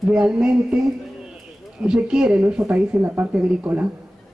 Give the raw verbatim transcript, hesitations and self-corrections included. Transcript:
Realmente requiere nuestro país en la parte agrícola.